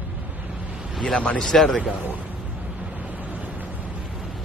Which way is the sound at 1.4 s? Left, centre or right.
Centre.